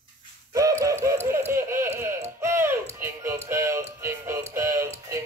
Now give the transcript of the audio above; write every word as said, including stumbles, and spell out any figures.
Oh, jingle bells, jingle bells, jingle.